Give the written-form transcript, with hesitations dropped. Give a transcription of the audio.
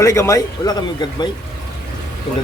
Wala gamay? Wala kami gagmay.